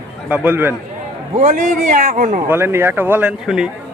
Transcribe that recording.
বা বলবেন? বলিনি এখনো। বলেননি, একটা বলেন শুনি।